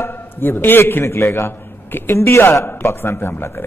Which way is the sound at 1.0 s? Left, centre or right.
Left.